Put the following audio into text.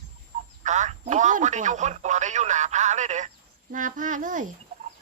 ฮะ บ่ได้อยู่โพนปลวกได้อยู่หน้าพระเลยเด้ หน้าพระเลย